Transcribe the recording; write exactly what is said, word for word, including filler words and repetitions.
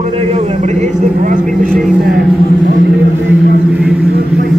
They go then, but it is the Grasby machine there of Leo Crosby in third place.